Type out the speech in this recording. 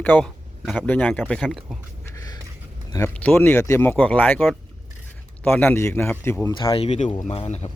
เก่านะครับเดี๋ยวยางกลับไปคันเก่า นะครับต้นนี้ก็เตรียมมากอกหลายก็ ตอนนั้นอีกนะครับ ที่ผมถ่ายวิดีโอมานะครับ